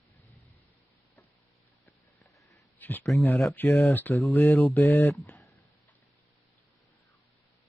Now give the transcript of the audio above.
Just bring that up just a little bit.